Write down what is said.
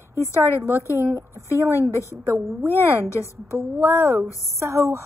He started looking, feeling the wind just blow so